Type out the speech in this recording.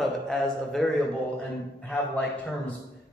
Of as a variable and have like terms.